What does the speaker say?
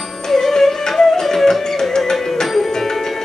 (no speech)